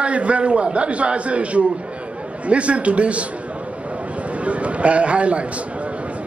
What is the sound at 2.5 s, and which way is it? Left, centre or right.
Speech, right.